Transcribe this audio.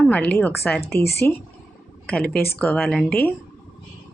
మళ్ళీ ఒకసారి తీసి కలిపేసుకోవాలండి.